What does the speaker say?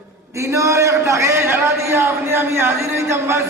দিনর এক ডাকে সাড়া দিয়া আপনে আমি হাজির অইতাম পারছি।